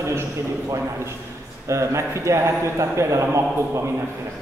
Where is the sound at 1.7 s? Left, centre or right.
Right.